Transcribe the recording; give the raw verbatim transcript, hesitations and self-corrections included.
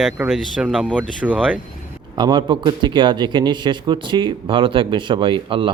Aircraft registration number দিয়ে শুরু হয়। আমার পক্ষ থেকে আজ এখানেই শেষ করছি। ভালো থাকবেন সবাই। আল্লাহ।